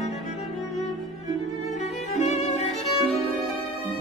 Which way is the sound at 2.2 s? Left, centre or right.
Left.